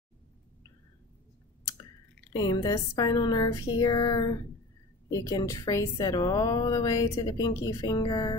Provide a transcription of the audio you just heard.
Name this spinal nerve here. You can trace it all the way to the pinky finger.